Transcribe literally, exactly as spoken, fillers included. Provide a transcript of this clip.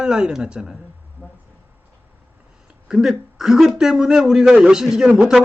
일어났잖아요. 근데 그것 때문에 우리가 여실지견을 못하고.